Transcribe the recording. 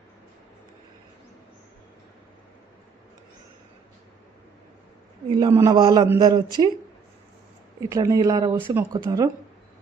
ఇలా మన వాళ్ళందరూ వచ్చి ఇట్లా నీళ్ళార పోసి మొక్కుతారు.